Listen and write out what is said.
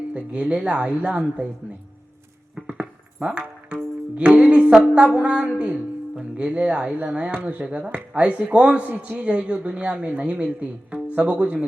तर गेलेल्या आईला आणता येत नाही. हा? गेलेली सत्ता पुन्हा आणतील, पण गेलेल्या आईला नाही आणू शकत हा. ऐसी कौन सी चीज है जो दुनिया में नहीं मिलती? सब कुछ.